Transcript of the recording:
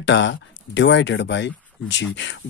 Divided by g.